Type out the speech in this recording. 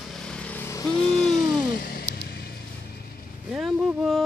Yan, Bubo.